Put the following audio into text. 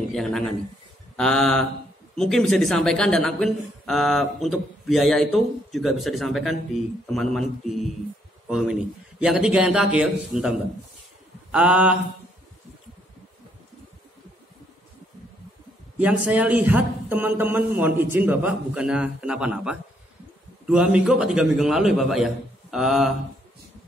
Yang nangani. Mungkin bisa disampaikan dan mungkin untuk biaya itu juga bisa disampaikan di teman-teman di forum ini. Yang ketiga, yang terakhir, sebentar Mbak. Yang saya lihat teman-teman, mohon izin Bapak, bukannya kenapa-napa, 2 minggu atau 3 minggu yang lalu ya Bapak ya.